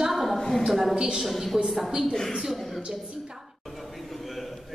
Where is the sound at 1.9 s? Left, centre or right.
Right.